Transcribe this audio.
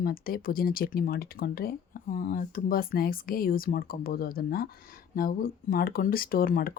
ಮತ್ತು ಪುದೀನ ಚಟ್ನಿ ಮಾಡಿಟ್ಕೊಂಡ್ರೆ ತುಂಬ ಸ್ನ್ಯಾಕ್ಸ್ಗೆ ಯೂಸ್ ಮಾಡ್ಕೊಬೋದು. ಅದನ್ನು ನಾವು ಮಾಡಿಕೊಂಡು ಸ್ಟೋರ್ ಮಾಡ್ಕೊ.